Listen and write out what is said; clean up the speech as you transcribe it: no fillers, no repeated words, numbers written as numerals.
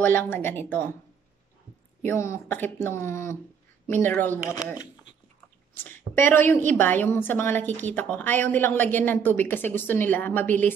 Lang na ganito. Yung takip ng mineral water. Pero yung iba, yung sa mga nakikita ko, ayaw nilang lagyan ng tubig kasi gusto nila mabilis.